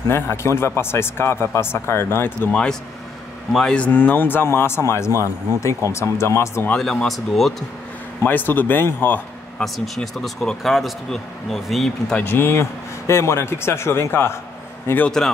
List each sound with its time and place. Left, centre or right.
0.1 s a man's voice: left
2.5 s speech: centre; by 5.1 s left
5.1 s speech: right
5.9 s a man's voice: left
6.8 s speech: centre
8.2 s speech: left
9.6 s speech: centre
12.2 s a man's voice: left
15.0 s speech: centre